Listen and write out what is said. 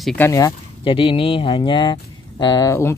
Ya. Jadi ini hanya untuk